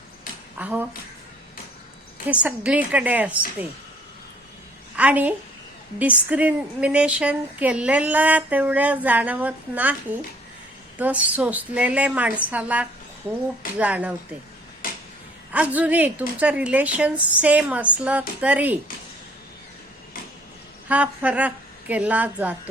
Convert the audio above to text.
अहो, हे सगळीकडे असते आणि डिस्क्रिमिनेशन केलेलं तेवढं जाणवत नाही, तर सोसलेले माणसाला खूप जाणवते. अजूनही तुमचं रिलेशन सेम असलं तरी हा फरक केला जातो.